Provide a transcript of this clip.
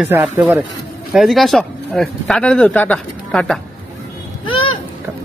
হাঁটতে পারে। এদিকে আসো, টাটা দিও, টাটা টাটা।